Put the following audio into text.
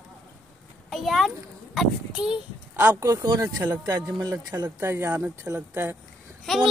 अयान अच्छी। आपको कौन अच्छा लगता है? अजमल अच्छा लगता है, यान अच्छा लगता है? कौन?